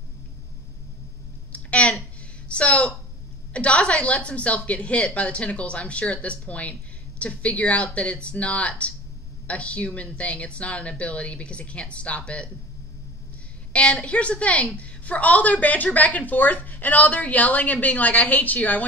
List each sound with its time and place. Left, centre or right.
1.5 s a sound: centre
3.5 s a woman's voice: centre
13.7 s a woman's voice: centre